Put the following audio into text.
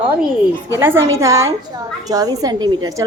24. કેટલા સેમી થાય? 24 સેન્ટીમીટર. ચલો.